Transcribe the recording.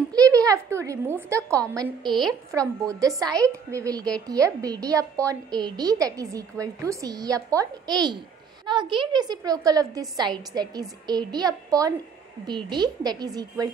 Simply we have to remove the common A from both the side. We will get here BD upon AD, that is equal to CE upon AE. Now again reciprocal of this sides, that is AD upon BD, that is equal